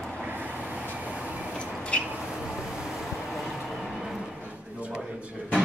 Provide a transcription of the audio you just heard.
22.